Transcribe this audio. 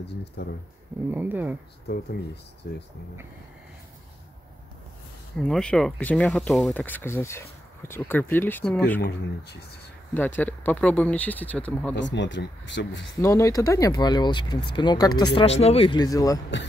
Один и второй. Ну да. Что в этом есть, интересно. Да. Ну все, к зиме готовы, так сказать. Хоть укрепились немножко. Теперь можно не чистить. Да, теперь попробуем не чистить в этом году. Посмотрим, все будет. Но оно и тогда не обваливалось, в принципе. Но как-то страшно выглядело.